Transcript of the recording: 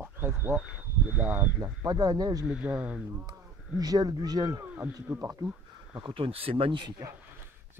Très froid. Il y a pas de la neige, mais du gel un petit peu partout. Par contre, c'est magnifique, hein.